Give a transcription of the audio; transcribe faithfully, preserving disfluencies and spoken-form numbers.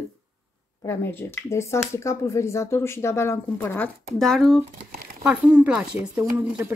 Prea merge. Deci s-a stricat pulverizatorul și de-abia l-am cumpărat, dar parfumul îmi place, este unul dintre